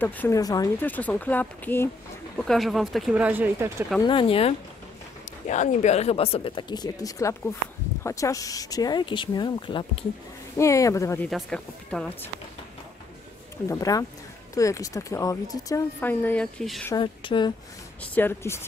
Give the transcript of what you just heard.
Do przymierzalni. Tu jeszcze są klapki. Pokażę Wam w takim razie i tak czekam na nie. Ja nie biorę chyba sobie takich jakichś klapków. Chociaż, czy ja jakieś miałam klapki? Nie, ja będę w adidaskach popitalać. Dobra. Tu jakieś takie, o, widzicie? Fajne jakieś rzeczy. Ścierki.